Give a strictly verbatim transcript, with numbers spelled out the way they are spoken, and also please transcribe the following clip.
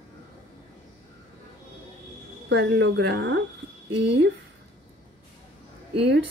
Parallelogram if its.